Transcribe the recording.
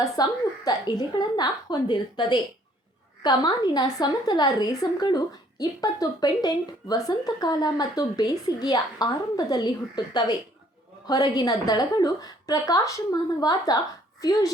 ಸಂಯುಕ್ತ ಎಲೆಗಳನ್ನು ಹೊಂದಿರುತ್ತದೆ. ಕಮಾನಿನ ಸಮತಲ ರೇಸಮ್ಗಳು 20 ಪೆಂಡೆಂಟ್ ವಸಂತಕಾಲ ಮತ್ತು ಬೇಸಿಗೆಯ ಆರಂಭದಲ್ಲಿ ಹುಟ್ಟುತ್ತವೆ. ಹೊರಗಿನ ದಳಗಳು ಪ್ರಕಾಶಮಾನವಾದ ಫ್ಯೂಷಿಯಾ.